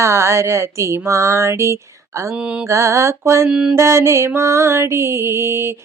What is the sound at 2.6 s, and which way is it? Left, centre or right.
Mantra, right.